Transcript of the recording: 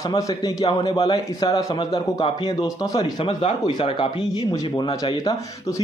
समझ सकते हैं क्या होने वाला है। इशारा समझदार को काफी है दोस्तों, सॉरी समझदार को इशारा काफी है, ये मुझे बोलना चाहिए था। तो।